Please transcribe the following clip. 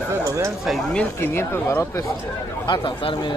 Ustedes lo vean, 6,500 barotes a tratar, miren.